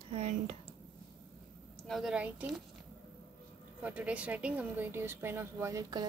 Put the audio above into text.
And now the writing. For today's writing, I'm going to use pen of violet color.